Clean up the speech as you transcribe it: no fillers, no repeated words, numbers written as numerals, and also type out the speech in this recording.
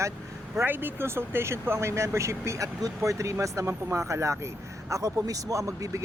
Private consultation po ang may membership fee at good for 3 months naman po, mga kalaki. Ako po mismo ang magbibigay.